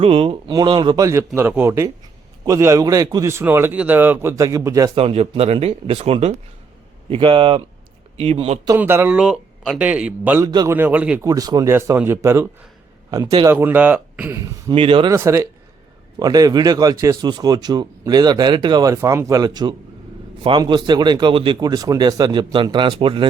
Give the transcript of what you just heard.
300 రూపాయలు చెప్తున్నారు ఒక్కొక్కటి. కొద్దిగా అవి కూడా ఎక్కువ తీసుకున్న వాళ్ళకి కొద్ది తగ్గింపు చేస్తామని చెప్తున్నారండి, డిస్కౌంట్. ఇక ఈ మొత్తం ధరల్లో అంటే బల్క్గా కొనే వాళ్ళకి ఎక్కువ డిస్కౌంట్ చేస్తామని చెప్పారు. అంతేకాకుండా మీరు ఎవరైనా సరే అంటే వీడియో కాల్ చేసి చూసుకోవచ్చు, లేదా డైరెక్ట్గా వారి ఫామ్కి వెళ్ళొచ్చు. ఫామ్కి వస్తే కూడా ఇంకా కొద్దిగా ఎక్కువ డిస్కౌంట్ చేస్తారని చెప్తాను. ట్రాన్స్పోర్ట్.